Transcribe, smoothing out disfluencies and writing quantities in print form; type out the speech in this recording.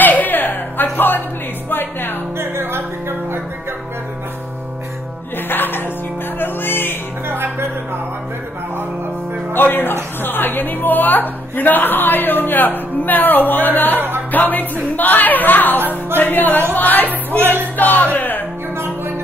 Here! I'm calling the police right now. No, I think I'm better now. Yes, you better leave. No, I'm better now. I'm better now. I'll stay right Oh, you're not high anymore? You're not high on your marijuana? No, coming to my house to yell at my sweet daughter. You're not going to.